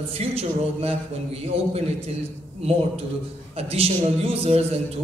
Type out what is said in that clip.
Future roadmap, when we open it more to additional users and to